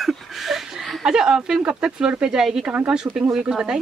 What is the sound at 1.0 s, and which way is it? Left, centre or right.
A man's voice, centre.